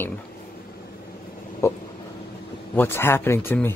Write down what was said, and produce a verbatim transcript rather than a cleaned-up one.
What's happening to me?